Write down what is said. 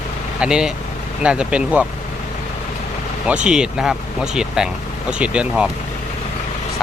อันนี้น่าจะเป็นพวก หัวฉีดนะครับ หัวฉีดแต่ง หัวฉีดเดือนหอบ